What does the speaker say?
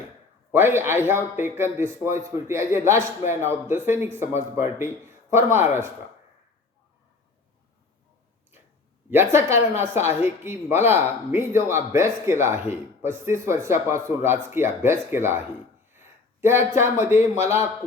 Why I have taken responsibility as a last man of the Sainik Samaj Party for Maharashtra? याचं कारण असं आहे की मी जो अभ्यास केला आहे, 35 वर्षापासून राजकीय अभ्यास केला आहे, त्याच्यामध्ये मला.